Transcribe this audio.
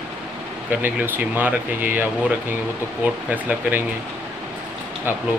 करने के लिए उसकी माँ रखेंगे या वो रखेंगे, वो तो कोर्ट फैसला करेंगे। आप लोग।